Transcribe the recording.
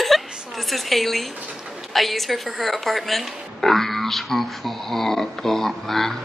This is Haley. I use her for her apartment. I use her for her apartment.